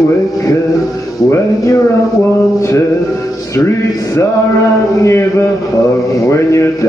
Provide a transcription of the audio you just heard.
Wicked when you're unwanted, streets are uneven hung when you're